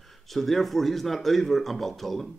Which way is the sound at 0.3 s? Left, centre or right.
Centre.